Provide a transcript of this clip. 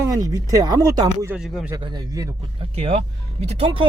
이 밑에 아무것도 안 보이죠? 지금 제가 그냥 위에 놓고 할게요. 밑에 통풍.